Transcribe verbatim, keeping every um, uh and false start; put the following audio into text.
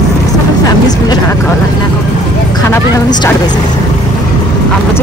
सबै फ्यामिलीज मिलेर आएको होला। यहाँको खानापिना पनि स्टार्ट भइसकेको छ। हाम्रो चाहिँ।